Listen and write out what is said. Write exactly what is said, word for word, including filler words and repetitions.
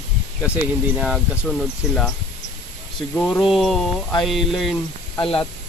Kasi hindi nagkasunod sila. Siguro I learn a lot.